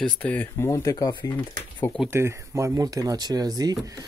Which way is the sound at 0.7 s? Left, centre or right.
Left.